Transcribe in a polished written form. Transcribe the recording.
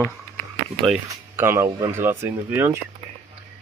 Tutaj kanał wentylacyjny wyjąć.